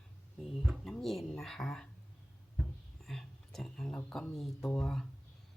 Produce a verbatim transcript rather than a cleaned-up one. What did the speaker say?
มีน้ำเย็นนะคะ จากนั้นเราก็มีตัว